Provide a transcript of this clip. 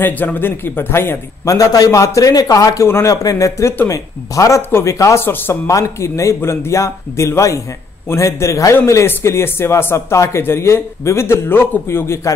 जन्मदिन की बधाइयां दी। मंदाताई म्हात्रे ने कहा कि उन्होंने अपने नेतृत्व में भारत को विकास और सम्मान की नई बुलंदियां दिलवाई हैं। उन्हें दीर्घायु मिले इसके लिए सेवा सप्ताह के जरिए विविध लोक उपयोगी।